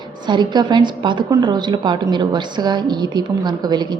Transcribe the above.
సరిగ్గా ఫ్రెండ్స్ 11 రోజుల పాటు మీరు వరుసగా ఈ దీపం కనుక వెలిగించి.